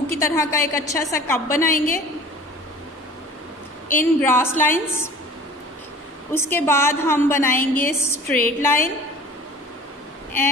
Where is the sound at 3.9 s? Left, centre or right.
Centre.